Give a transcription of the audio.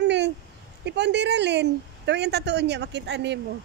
Mi. Ipondiralin. Tuwi yung tatuon niya makita nimo.